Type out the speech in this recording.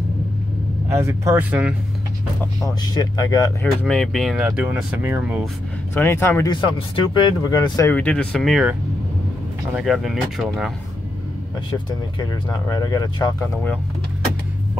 As a person, oh shit, here's me being doing a Samir move. So anytime we do something stupid, we're gonna say we did a Samir. And I got the neutral now. My shift indicator is not right. I got a chalk on the wheel.